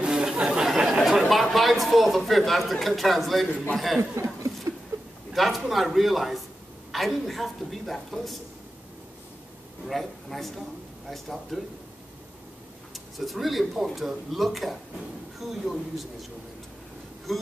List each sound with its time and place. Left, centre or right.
0.0 s chatter: centre
1.3 s a woman's voice: centre
4.1 s chuckle: right
4.9 s a sound: right
5.3 s a man's voice: centre
9.8 s a woman's voice: centre
12.9 s a woman's voice: centre
17.3 s a woman's voice: centre